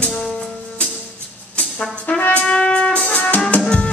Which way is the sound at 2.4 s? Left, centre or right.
Centre.